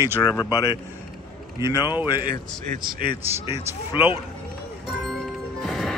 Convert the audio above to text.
Major, everybody. You know, it's floating.